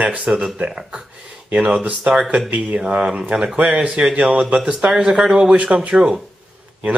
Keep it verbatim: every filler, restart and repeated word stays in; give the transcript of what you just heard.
Next to the deck. You know, the star could be um, an Aquarius you're dealing with, but the star is a card of a wish come true. You know?